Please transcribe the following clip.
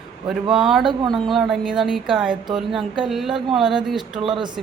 ഒരുപാട് ഗുണങ്ങളടങ്ങിയതാണ് ഈ കായത്തോൽ. ഞങ്ങൾക്ക് എല്ലാവർക്കും വളരെയധികം ഇഷ്ടമുള്ള റെസിപ്പി.